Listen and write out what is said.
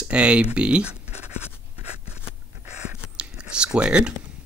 AB squared.